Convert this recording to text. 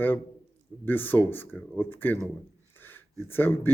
Це бісовське, откинули. І це в